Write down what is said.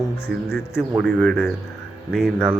சிந்தித்து முடிவெடு. நீ நல்ல.